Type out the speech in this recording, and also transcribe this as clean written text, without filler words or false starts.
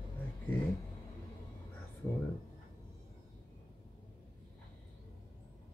Aquí, azul.